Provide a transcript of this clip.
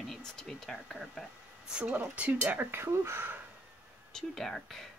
Needs to be darker, but it's a little too dark. Oof, too dark.